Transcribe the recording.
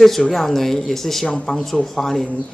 最主要呢，也是希望帮助花莲。